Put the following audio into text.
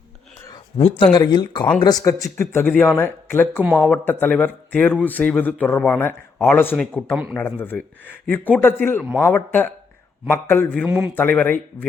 ஊத்தங்கரையில் காங்கிரஸ் கட்சிக்கு தகுதியான கிழக்கு மாவட்ட தலைவர் தேர்வு செய்வது தொடர்பான ஆலோசனைக் கூட்டம் நடந்தது. இக்கூட்டத்தில் மாவட்ட மக்கள் விரும்பும் தலைவரை.